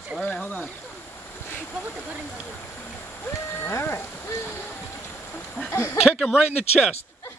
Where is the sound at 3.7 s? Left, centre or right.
Left.